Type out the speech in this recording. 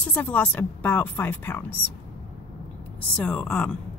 Says I've lost about 5 pounds. So,